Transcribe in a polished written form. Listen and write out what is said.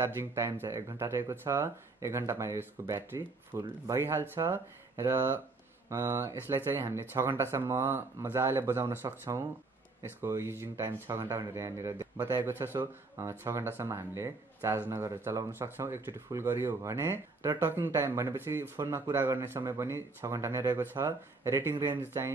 Charging time चाहिँ 1 घन्टा रहेको छ। 1 घन्टामा यसको ब्याट्री फुल भइहाल्छ र यसलाई चाहिँ हामीले 6 घन्टासम्म मजाले बजाउन सक्छौँ। यसको युजिङ टाइम 6 घन्टा भनेर यहाँनिर बताएको छ। सो 6 घन्टासम्म हामीले चार्ज नगरेर चलाउन सक्छौँ एकचोटि फुल गरियो भने। र टकिङ टाइम भनेपछि फोनमा कुरा गर्ने समय पनि 6 घन्टा नै रहेको छ। रेटिङ रेन्ज चाहिँ।